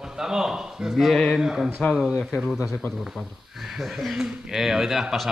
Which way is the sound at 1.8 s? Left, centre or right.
Left.